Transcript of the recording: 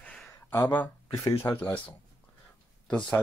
Aber mir fehlt halt Leistung. Das ist halt.